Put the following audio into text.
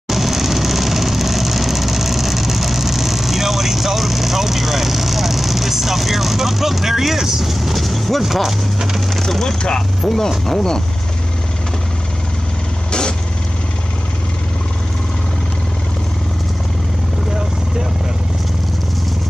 You know what he told him? He told me right. This stuff here. Look, look, there he is. Woodcock. It's a woodcock. Hold on, hold on. Where the hell's the tail feather?